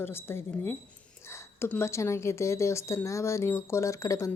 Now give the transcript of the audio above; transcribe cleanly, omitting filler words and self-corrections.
ತೋರಿಸ್ತಾ ಇದ್ದೀನಿ. ತುಂಬ ಚೆನ್ನಾಗಿದೆ ದೇವಸ್ಥಾನ. ನೀವು ಕೋಲಾರ ಕಡೆ ಬಂದು.